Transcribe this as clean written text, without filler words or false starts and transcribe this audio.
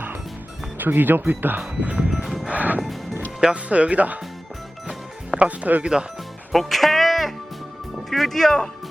저기 이정표 있다. 약수터 여기다. 약수터 여기다. 오케이! 드디어!